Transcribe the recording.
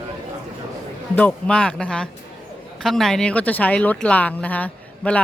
ดกมากนะคะ ข้างในนี้ก็จะใช้รถรางนะคะ เวลา